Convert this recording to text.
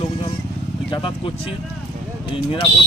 লোকজন যাতায়াত করছে, এই নিরাপদ।